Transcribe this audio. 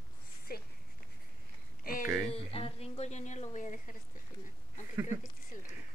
Sí. A Ringo Junior lo voy a dejar hasta el final. Aunque creo que este es el Ringo.